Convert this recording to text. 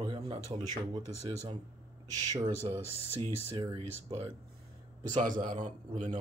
I'm not totally sure what this is. I'm sure it's a C series, but besides that, I don't really know.